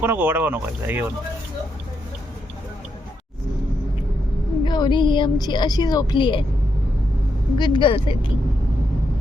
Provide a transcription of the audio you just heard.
नको, वडापाव नको, येऊन. गौरी ही आमची अशी झोपली आहे, गुड गर्ल सारखी.